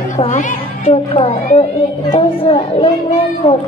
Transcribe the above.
Quá, chuột khỏi đội tôi dựa lưng lên một.